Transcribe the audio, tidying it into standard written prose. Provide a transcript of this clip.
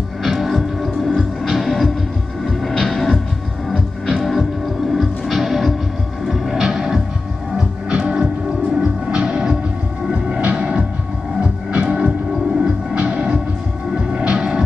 (no speech)